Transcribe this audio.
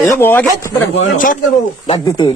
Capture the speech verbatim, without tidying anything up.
এ বউ আগে ডাক দিতে।